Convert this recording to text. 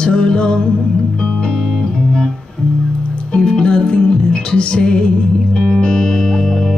So long, you've nothing left to say.